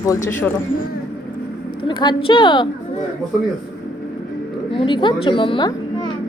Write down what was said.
বলছে শোনো, তুমি খাচ্ছ? মুড়ি খাচ্ছ মাম্মা?